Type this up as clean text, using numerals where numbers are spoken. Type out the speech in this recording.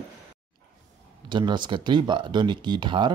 General Secretary Bah Doniki Dhar.